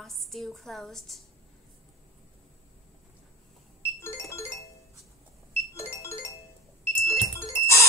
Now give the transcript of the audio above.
Still closed.